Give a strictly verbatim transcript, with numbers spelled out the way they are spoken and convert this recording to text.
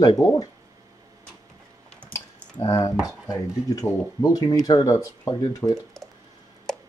Board and a digital multimeter that's plugged into it.